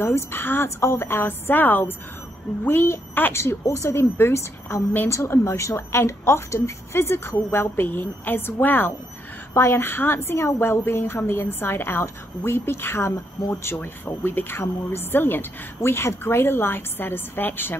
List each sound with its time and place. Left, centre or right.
0.0 s a woman's voice: left
0.7 s a woman's voice: left
3.9 s a woman's voice: left
9.5 s a woman's voice: left
14.0 s a woman's voice: left